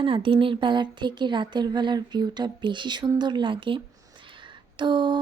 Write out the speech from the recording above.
না দিনের বেলার থেকে রাতের বেলার ভিউটা বেশি সুন্দর লাগে। তো।